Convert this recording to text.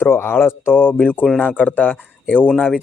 આળસ તો બિલકુલ ના કરતા, એવું ના.